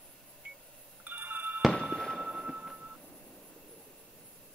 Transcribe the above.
(no speech)